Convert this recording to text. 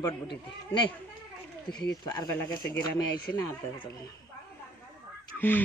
বটবটি দে নে, তুই খাইয়ে তো আর বেলা গেছে, গ্রামে আইসে না, আর দেওয়া যাবে না।